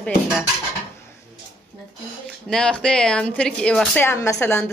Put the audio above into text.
Bêhre. Ne wextê em Tirkiye wextê em mesela.